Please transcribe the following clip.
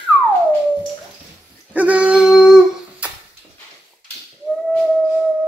Hello.